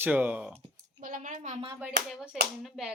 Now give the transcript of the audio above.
বল আমরা মামা বাড়ি যাবো, সেই জন্য ব্যাগ।